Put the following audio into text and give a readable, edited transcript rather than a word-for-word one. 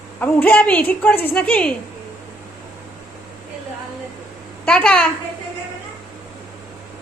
আবার উঠে যাবি, ঠিক করেছিস নাকি? টাটা।